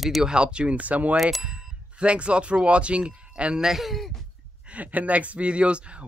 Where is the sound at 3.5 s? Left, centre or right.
Centre.